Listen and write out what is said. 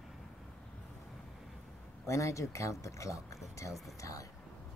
When I do count the clock that tells the time.